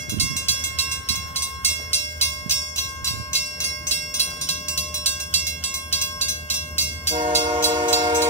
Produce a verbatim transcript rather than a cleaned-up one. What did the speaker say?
(no speech)